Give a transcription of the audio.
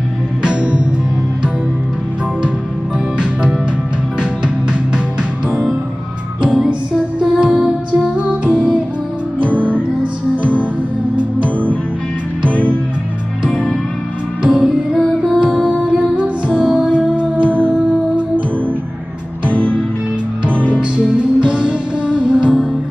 있었던 적이 없는 것을 잃어버렸어요. 욕심인 걸까요?